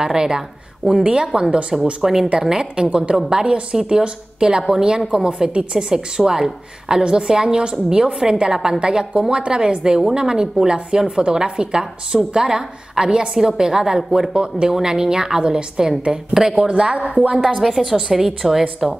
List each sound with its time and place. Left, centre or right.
0.0 s a woman's voice: centre
2.5 s a woman's voice: right
17.6 s a woman's voice: centre